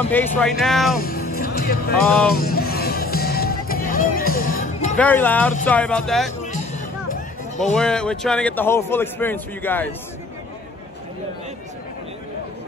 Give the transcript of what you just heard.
Pace right now. Very loud, sorry about that. But we're trying to get the whole full experience for you guys.